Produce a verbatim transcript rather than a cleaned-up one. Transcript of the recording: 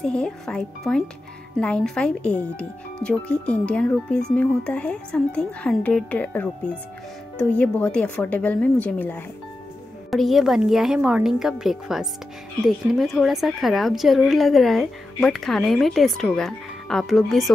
है five point nine five A E D, जो कि इंडियन रुपीज़ में होता है something hundred rupees. तो ये बहुत ही अफोर्डेबल में मुझे मिला है। और ये बन गया है मॉर्निंग का ब्रेकफास्ट। देखने में थोड़ा सा ख़राब ज़रूर लग रहा है, बट खाने में टेस्ट होगा। आप लोग भी।